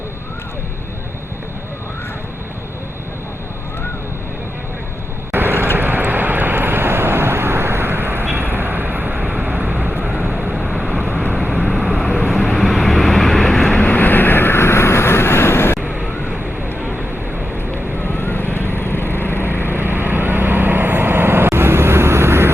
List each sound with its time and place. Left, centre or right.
5.3 s vehicle: right
10.0 s vehicle: centre
11.8 s vehicle: centre
13.7 s vehicle: left
15.8 s vehicle: centre
18.0 s vehicle: left
19.7 s vehicle: right